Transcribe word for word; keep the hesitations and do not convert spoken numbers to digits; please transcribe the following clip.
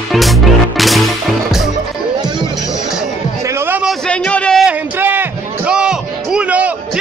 Se lo damos, señores, en tres, dos, uno.